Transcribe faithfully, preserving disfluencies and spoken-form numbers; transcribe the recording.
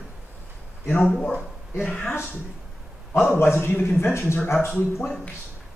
In a war. It has to be. Otherwise, the Geneva Conventions are absolutely pointless.